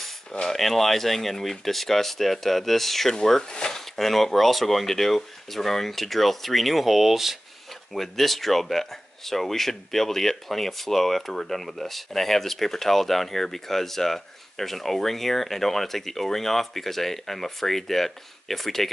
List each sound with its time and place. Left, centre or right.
0.3 s speech: centre
0.6 s speech: centre
3.8 s speech: centre
7.9 s speech: centre